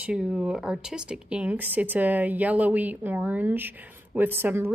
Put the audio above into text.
To Artistic Inks. It's a yellowy orange with some